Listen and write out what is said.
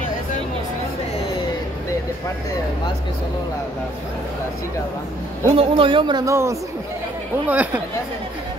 Esa emoción de parte más que solo las chicas, ¿va? Uno de hombre no. Uno de... Entonces,